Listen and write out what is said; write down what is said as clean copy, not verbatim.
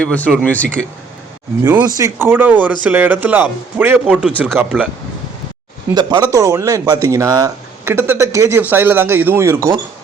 ஒரு மியூசிக் கூட ஒரு சில இடத்துல அப்படியே போட்டு வச்சிருக்காப்புல. இந்த படத்தோட ஒன்லைன் பார்த்தீங்கன்னா கிட்டத்தட்ட கேஜிஎஃப் ஸ்டைலில் தாங்க இதுவும் இருக்கும்.